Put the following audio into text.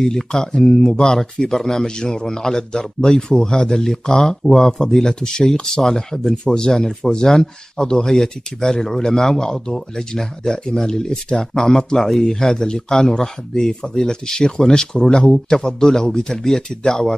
لقاء مبارك في برنامج نور على الدرب. ضيف هذا اللقاء وفضيلة الشيخ صالح بن فوزان الفوزان، عضو هيئة كبار العلماء وعضو لجنة دائمة للإفتاء. مع مطلع هذا اللقاء نرحب بفضيلة الشيخ ونشكر له تفضله بتلبية الدعوة.